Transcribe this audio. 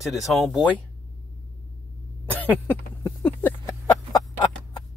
To this homeboy.